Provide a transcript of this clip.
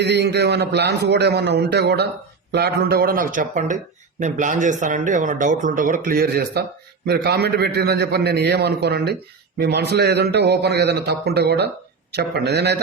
ఇది ఇంకా ఏమైనా ప్లాన్స్ కూడా ఏమన్నా ఉంటే కూడా, ప్లాట్లు ఉంటే కూడా నాకు చెప్పండి, నేను ప్లాన్ చేస్తానండి. ఏమైనా డౌట్లు ఉంటే కూడా క్లియర్ చేస్తా. మీరు కామెంట్ పెట్టిందని చెప్పండి, నేను ఏమనుకోనండి. మీ మనసులో ఏదంటే ఓపెన్గా ఏదైనా తప్పు ఉంటే కూడా చెప్పండి. నేనైతే.